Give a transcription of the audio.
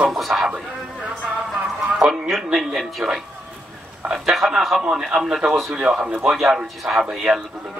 Fonk saxaaba yi. Kon ñun nañ leen ci roy. Te xanaa xamoo ne am na tawasul yoo xam ne boo jaarul ci saxaaba yi, Yàlla du la.